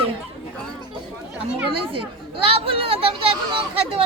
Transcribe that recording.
আম্মু বানাইছে, লাভ হলো না, তবে তো এখনো খাইতে।